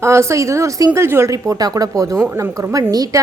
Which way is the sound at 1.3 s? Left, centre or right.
Right.